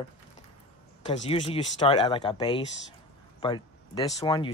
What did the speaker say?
Because usually you start at like a base, but this one you